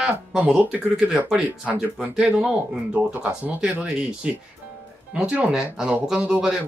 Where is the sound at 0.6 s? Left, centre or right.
Centre.